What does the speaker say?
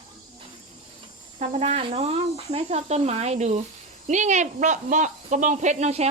ธรรมดาเนาะแม่ชอบต้นไม้ดู นี่ไง กระบองเพชรน้องแชมป์